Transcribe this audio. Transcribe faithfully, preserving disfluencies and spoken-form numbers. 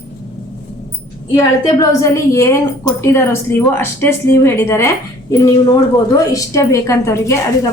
ಈ ಅಳತೆ ಬ್ಲೌಸಲ್ಲಿ ಏನು ಕೊಟ್ಟಿದ್ದಾರೋ ಸ್ಲೀವು, ಅಷ್ಟೇ ಸ್ಲೀವ್ ಹೇಳಿದ್ದಾರೆ. ಇಲ್ಲಿ ನೀವು ನೋಡ್ಬೋದು, ಇಷ್ಟೇ ಬೇಕಂತವ್ರಿಗೆ ಅವ್ರಿಗೆ.